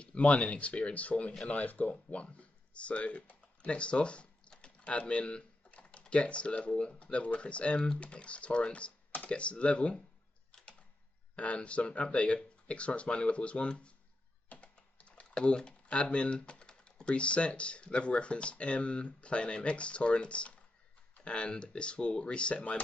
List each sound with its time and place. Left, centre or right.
0.0 s speech: left
11.3 s speech: left
14.5 s typing: left
15.3 s speech: left